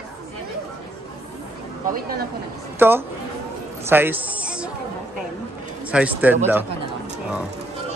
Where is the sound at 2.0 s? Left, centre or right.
Right.